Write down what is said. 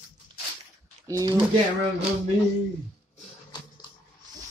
You can't run from me.